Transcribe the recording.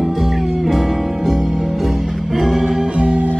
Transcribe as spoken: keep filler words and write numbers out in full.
(no speech)